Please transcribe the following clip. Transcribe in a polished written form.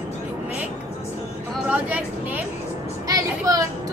To make a project named Elephant.